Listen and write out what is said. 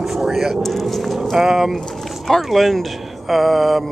For you. Heartland.